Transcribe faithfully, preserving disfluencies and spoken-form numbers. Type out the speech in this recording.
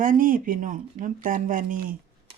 วานีพี่น้อง น้ำตาลวานี